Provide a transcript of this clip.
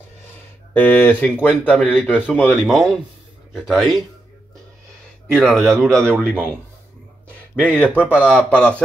50 mililitros de zumo de limón, que está ahí, y la ralladura de un limón. Bien, y después para hacer